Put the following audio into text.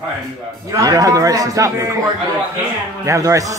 You don't have the rights to stop me. You have the rights to